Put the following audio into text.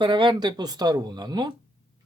Перевернутий пуста руна. Ну,